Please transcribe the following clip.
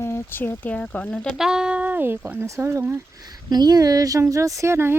Tsis tias kom nws daj daj, kom nws txhob zoo, nws yeej zoo ntsuab xiab no